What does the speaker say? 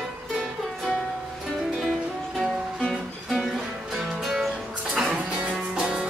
(no speech)